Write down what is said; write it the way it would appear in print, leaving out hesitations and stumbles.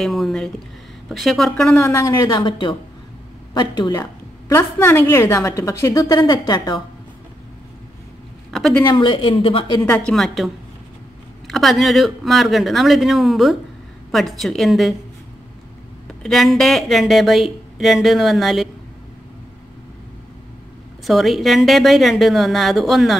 3 എഴുതി. പക്ഷേ കുറക്കണം എന്ന് പറഞ്ഞാൽ അങ്ങനെ എഴുതാൻ പറ്റുമോ? പറ്റൂല. പ്ലസ് എന്നാണെങ്കിൽ എഴുതാൻ പറ്റും, പക്ഷെ ഇത് ഉത്തരം തെറ്റാട്ടോ. അപ്പം ഇതിനെ നമ്മൾ എന്താക്കി മാറ്റും? അപ്പം അതിനൊരു മാർഗമുണ്ട്. നമ്മൾ ഇതിനു മുമ്പ് പഠിച്ചു. എന്ത്? 2 2/2 എന്ന് വന്നാൽ, സോറി, 2/2 എന്ന് വന്നാൽ അത് ഒന്നാണ്.